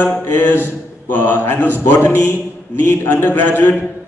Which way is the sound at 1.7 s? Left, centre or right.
Left.